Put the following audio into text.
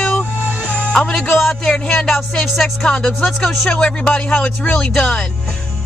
I'm gonna go out there and hand out safe sex condoms. Let's go show everybody how it's really done.